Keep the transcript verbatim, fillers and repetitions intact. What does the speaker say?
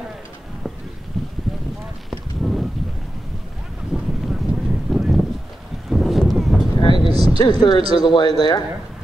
Okay, he's two-thirds of the way there.